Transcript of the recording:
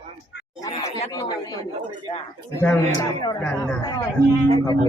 ทางด้านหน้าขบวน